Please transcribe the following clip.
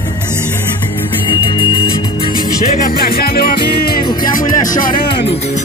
Chega pra cá, meu amigo, que a mulher chorando.